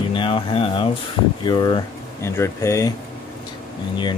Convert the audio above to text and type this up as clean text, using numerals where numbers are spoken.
You now have your Android Pay and your